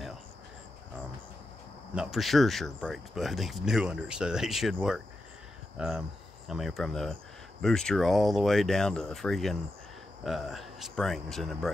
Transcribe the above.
Now. Not for sure brakes, but everything's new under it, so they should work. I mean, from the booster all the way down to the freaking springs and the brakes.